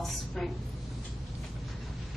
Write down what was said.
Right.